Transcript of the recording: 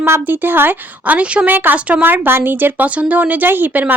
মাপ দিতে হয়। অনেক সময় কাস্টমার বা নিজের পছন্দ অনুযায়ী হিপের মাপ।